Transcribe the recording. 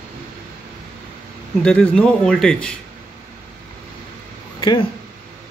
There is no voltage. Okay.